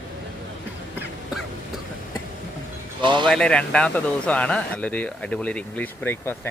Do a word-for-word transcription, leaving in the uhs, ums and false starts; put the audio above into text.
ഗോവയിലെ രണ്ടാമത്തെ ദിവസമാണ്. നല്ലൊരു അടിപൊളി ഒരു ഇംഗ്ലീഷ് ബ്രേക്ക്ഫാസ്റ്റ്.